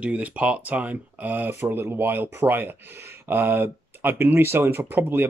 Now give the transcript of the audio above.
Do this part-time for a little while prior. I've been reselling for probably